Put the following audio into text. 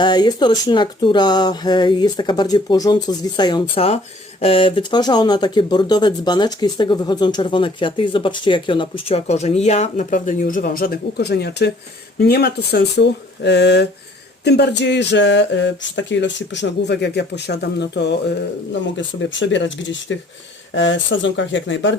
Jest to roślina, która jest taka bardziej płożąco zwisająca. Wytwarza ona takie bordowe dzbaneczki i z tego wychodzą czerwone kwiaty. I zobaczcie, jakie ona puściła korzeń. Ja naprawdę nie używam żadnych ukorzeniaczy. Nie ma to sensu. Tym bardziej, że przy takiej ilości pysznogłówek, jak ja posiadam, no to no mogę sobie przebierać gdzieś w tych sadzonkach jak najbardziej.